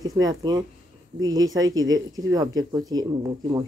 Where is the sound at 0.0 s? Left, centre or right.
Centre.